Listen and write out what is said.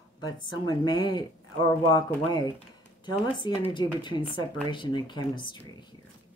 But someone may or walk away. Tell us the energy between separation and chemistry here.